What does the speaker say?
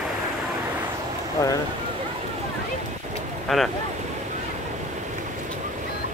Ana. Ana.